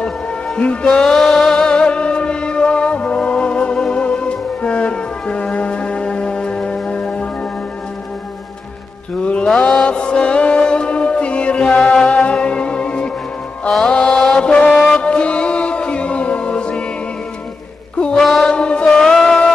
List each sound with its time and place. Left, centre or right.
0.6 s music: centre
9.2 s mantra: centre
13.7 s music: centre
18.1 s mantra: centre
18.5 s music: centre